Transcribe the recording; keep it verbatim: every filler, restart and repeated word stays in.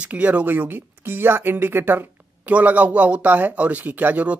Clear हो गई होगी कि यह इंडिकेटर क्यों लगा हुआ होता है और इसकी क्या जरूरत।